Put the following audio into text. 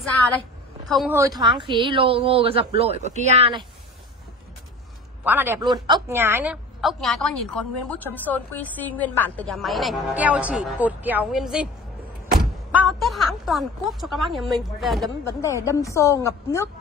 Ra đây, thông hơi thoáng khí, logo dập lội của Kia này. Quá là đẹp luôn. Ốc nhái nhé, ốc nhái các bác nhìn còn nguyên bút chấm son QC nguyên bản từ nhà máy này, keo chỉ cột kèo nguyên zin. Bao test hãng toàn quốc cho các bác nhà mình về vấn đề đâm xô ngập nước.